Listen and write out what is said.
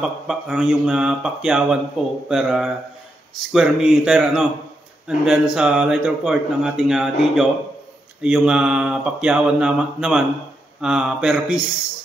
Yung pakyawan po per square meter, ano. And then sa later part ng ating video, yung pakyawan naman per piece.